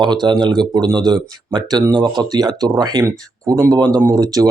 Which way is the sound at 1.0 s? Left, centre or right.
Right.